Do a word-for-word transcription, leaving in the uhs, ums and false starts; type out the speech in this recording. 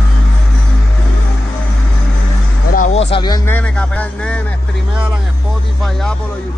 Mira vos, salió el nene, capea el nene, streameala en Spotify, Apple o YouTube.